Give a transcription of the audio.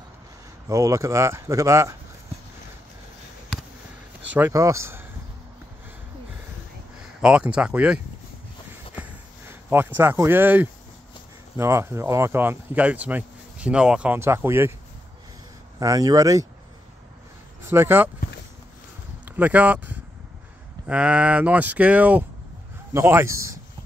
Oh, look at that. Look at that. Straight past. Oh, I can tackle you. I can tackle you. No, I can't. You gave it to me. You know I can't tackle you. And you ready? Flick up. Flick up. And nice skill. Nice.